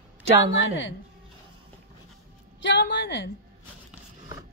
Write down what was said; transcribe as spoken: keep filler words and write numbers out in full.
John Lennon. John Lennon.